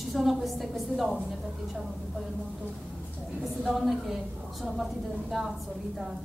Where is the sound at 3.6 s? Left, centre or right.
Centre.